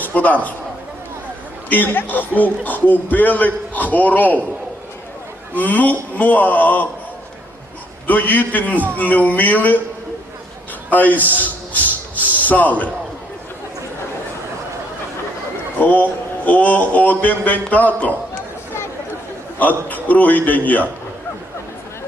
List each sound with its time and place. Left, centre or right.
0.0 s a sound: left
1.7 s a man's voice: left
5.5 s a man's voice: left
8.0 s a man's voice: left
10.9 s a sound: left
15.8 s a man's voice: left
19.5 s a man's voice: left